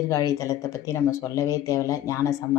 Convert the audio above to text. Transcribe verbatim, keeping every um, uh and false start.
சீர்காழி தலத்தை பற்றி நம்ம சொல்லவே தேவையில்ல. ஞான சம்பந்த.